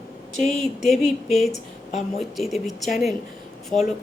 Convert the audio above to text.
মৈত্রেয়ী দেবী page বা মৈত্রেয়ী দেবী channel follow.